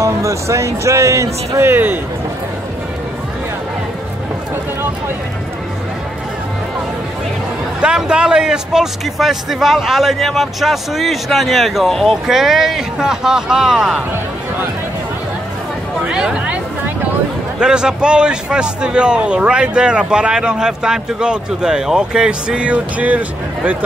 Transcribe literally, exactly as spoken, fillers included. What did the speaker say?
On the Saint James Street. Tam dalej jest polski festiwal, ale nie mam czasu iść na niego, okej? Okay? There is a Polish festival right there, but I don't have time to go today. Okay, see you, cheers.